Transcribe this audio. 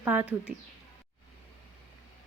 पाहत होती.